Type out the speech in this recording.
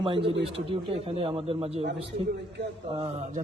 Engineering ইনস্টিটিউটে এখানে আমাদের মাঝে উপস্থিত।